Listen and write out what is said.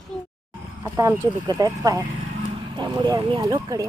आता आमचे दुखत आहेत पाय, त्यामुळे आम्ही आलो कडे.